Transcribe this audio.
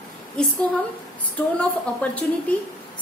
इसको हम stone of opportunity,